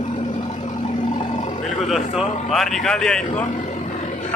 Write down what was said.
बिल्कुल दोस्तों बाहर निकाल दिया इनको।